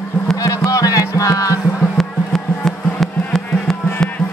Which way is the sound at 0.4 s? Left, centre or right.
Left.